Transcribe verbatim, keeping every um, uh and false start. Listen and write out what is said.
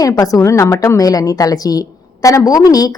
పశువును నమ్మటం మేలని తలచి తన భూమిని.